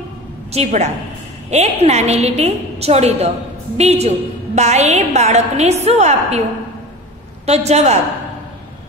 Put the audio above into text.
ચીભડા. એક નાની લીટી છોડી દો. બીજું, બાએ બાળકને શું આપ્યું? તો જવાબ.